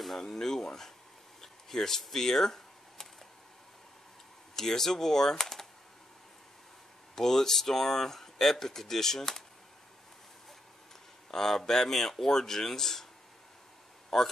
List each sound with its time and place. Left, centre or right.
0.3 s speech: centre
1.4 s a sound: centre
4.6 s speech: centre
7.2 s speech: centre
11.2 s speech: centre
14.1 s speech: centre